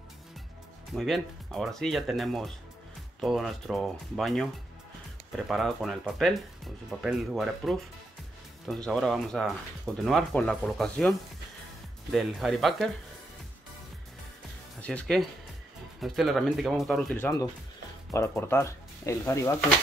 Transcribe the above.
Muy bien, ahora sí ya tenemos todo nuestro baño preparado con el papel, con su papel waterproof. Entonces ahora vamos a continuar con la colocación del HardieBacker. Así es que esta es la herramienta que vamos a estar utilizando para cortar el HardieBacker.